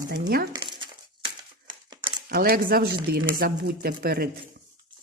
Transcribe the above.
Завдання. Але, як завжди, не забудьте перед